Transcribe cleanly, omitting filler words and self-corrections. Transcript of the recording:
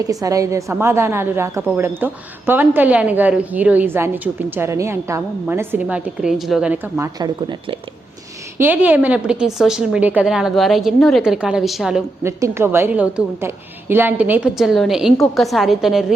సరైన సమాధానాలు రాకపోవడంతో పవన్ కళ్యాణ్ గారు హీరోయిజాన్ని చూపించారని అంటాము మన సినిమాటిక్ రేంజ్లో గనక మాట్లాడుకున్నట్లయితే. ఏది ఏమైనప్పటికీ సోషల్ మీడియా కథనాల ద్వారా ఎన్నో రకరకాల విషయాలు నెట్టింట్లో వైరల్ అవుతూ ఉంటాయి. ఇలాంటి నేపథ్యంలోనే ఇంకొకసారి తన